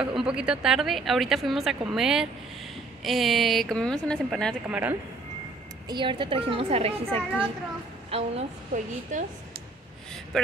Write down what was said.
Un poquito tarde, ahorita fuimos a comer, comimos unas empanadas de camarón y ahorita trajimos a Regis aquí a unos jueguitos. Pero